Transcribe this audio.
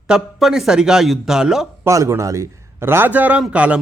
తప్పనిసరిగా యుద్ధాల్లో పాల్గొనాలి. రాజారాం కాలంలో.